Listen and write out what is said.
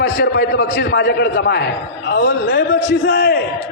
500 रुपयाचं बक्षीस माझ्याकडे जमा आहे. अहो, लय बक्षीस आहे.